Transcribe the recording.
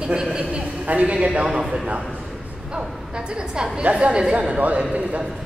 And you can get down off it now. Oh, that's it. It's calculated. That's done. It's done. Everything is done.